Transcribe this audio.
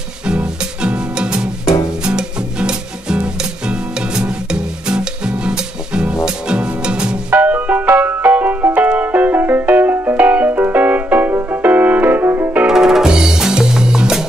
(no speech)